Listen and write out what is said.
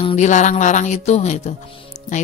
dilarang-larang itu gitu. Nah,